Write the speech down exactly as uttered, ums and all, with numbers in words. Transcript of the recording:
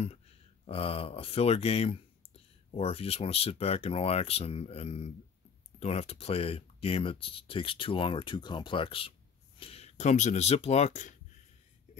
Uh, a filler game, or if you just want to sit back and relax and, and don't have to play a game that takes too long or too complex. Comes in a Ziploc.